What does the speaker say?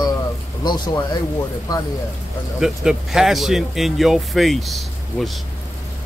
Loso and A Ward at Pontiac. The passion in your face was.